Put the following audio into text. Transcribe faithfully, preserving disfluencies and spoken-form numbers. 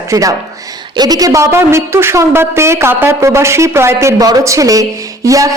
যাত্রীরাও। এদিকে বাবার মৃত্যু সংবাদ পেয়ে কাতার প্রবাসী প্রয়াতের বড় ছেলে।